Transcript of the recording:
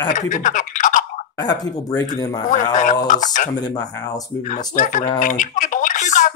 I have people breaking in my house, coming in my house, moving my stuff around. What you guys